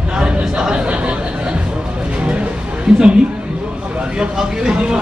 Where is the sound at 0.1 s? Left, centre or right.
Right.